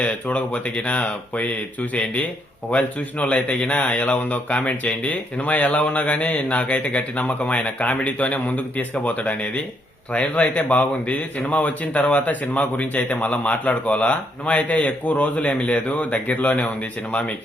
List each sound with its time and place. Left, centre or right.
0.0 s a man's voice: left
2.6 s a man's voice: left
3.5 s speech: left
3.8 s a man's voice: left
10.1 s a man's voice: left